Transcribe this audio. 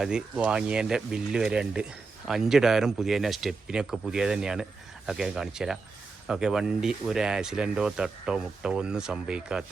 അത് വാങ്ങിയതിന്റെ ബില്ല് വരെ ഉണ്ട്. 5 ടയറും പുതിയ തന്നെ, സ്റ്റെപ്പിനൊക്കെ പുതിയ തന്നെയാണ്. അതൊക്കെ ഞാൻ കാണിച്ചു തരാം. ഓക്കെ, വണ്ടി ഒരു ആക്സിഡൻറ്റോ തട്ടോ മുട്ടോ ഒന്നും സംഭവിക്കാത്ത.